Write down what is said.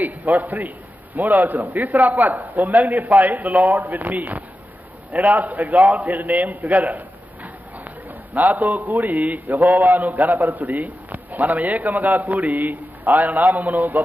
Verse 3. మూడవ వచనం. तीसरा पद। Oh, magnify the Lord with me. Let us exalt his name together. నాతో కూడి యెహోవాను ఘనపరచుడి, మనం ఏకముగా కూడి ఆయన నామమును.